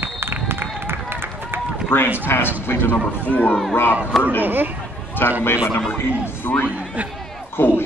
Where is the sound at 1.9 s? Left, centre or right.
Left.